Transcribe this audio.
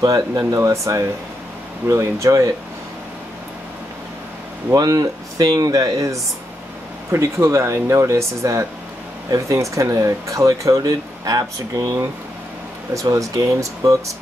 But nonetheless, I really enjoy it. One thing that is pretty cool that I noticed is that everything's kind of color-coded. Apps are green, as well as games, books.